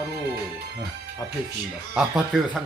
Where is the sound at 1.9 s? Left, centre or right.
Centre.